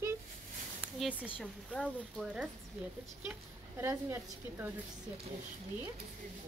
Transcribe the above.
Есть еще в голубой расцветочке. Размерчики тоже все пришли.